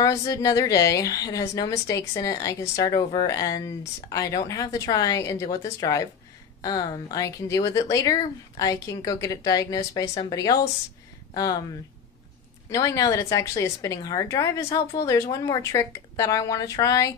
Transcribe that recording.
Tomorrow's another day. It has no mistakes in it. I can start over, and I don't have to try and deal with this drive. I can deal with it later. I can go get it diagnosed by somebody else. Knowing now that it's actually a spinning hard drive is helpful. There's one more trick that I want to try.